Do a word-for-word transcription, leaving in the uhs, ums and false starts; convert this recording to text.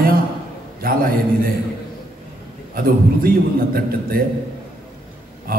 ಜಾಲ ಏನಿದೆ ಅದು ಹೃದಯವನ್ನು ತಟ್ಟುತ್ತೆ. ಆ.